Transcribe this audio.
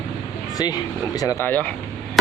See, umpisa na tayo.